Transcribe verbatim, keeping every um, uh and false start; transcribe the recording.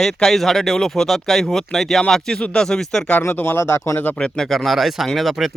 आहेत. काही झाडं डेव्हलप होतात, काही होत नाहीत. यामागची सुद्धा सविस्तर कारणं तुम्हाला दाखवण्याचा प्रयत्न करणार आहे, सांगण्याचा प्रयत्न.